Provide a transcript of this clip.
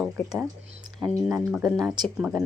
ಹೋಗಿದ್ದೆ. ಆ್ಯಂಡ್ ನನ್ನ ಮಗನ, ಚಿಕ್ಕ ಮಗನ.